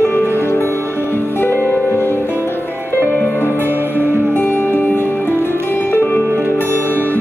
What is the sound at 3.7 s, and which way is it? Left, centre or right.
Music, right.